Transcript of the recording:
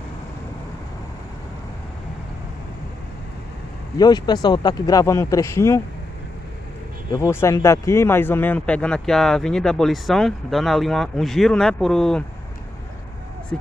E hoje, pessoal, tá aqui gravando um trechinho. Eu vou saindo daqui, mais ou menos pegando aqui a Avenida Abolição, dando ali um giro, né, por o